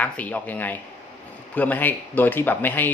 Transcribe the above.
างสีออกยังไง เพื่อไม่ให้โดยที่แบบไม่ให้